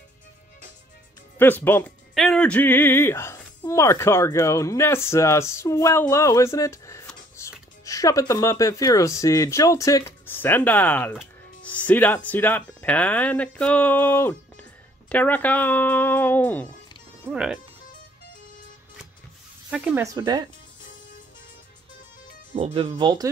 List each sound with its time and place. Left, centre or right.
1.4 s speech: centre
17.3 s speech: centre
19.7 s speech: centre
22.6 s speech: right